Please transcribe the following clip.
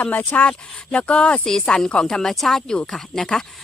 รรมชาติ แล้วก็สีสันของธรรมชาติอยู่ค่ะนะคะ